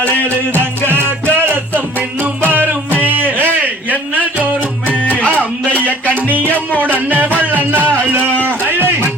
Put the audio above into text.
தங்க கலசம் இன்னும் வருமே என்ன ஜோருமே. அந்த கண்ணியம் உடனே வல்ல நாளும்.